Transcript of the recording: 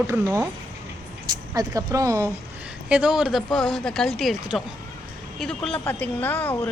போட்டிருந்தோம். அதுக்கப்புறம் ஏதோ ஒரு தப்போ அதை கழட்டி எடுத்துட்டோம். இதுக்குள்ளே பார்த்திங்கன்னா ஒரு